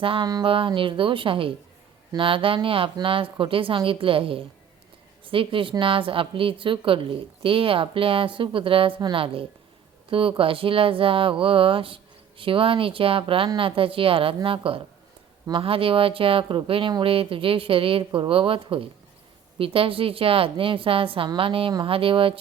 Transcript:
सांब निर्दोष आहे. नारदाने आपणास खोटे सांगितले आहे. श्रीकृष्णास आपली चूक कळली. ते आपल्या सुपुत्रास म्हणाले, तू काशीला जा व शिवानीच्या प्राणनाथाची आराधना कर. महादेवाच्या कृपेमुळे तुझे शरीर पूर्ववत होईल. पिताश्रीच्या आज्ञेनुसार सांबाने महादेवाची.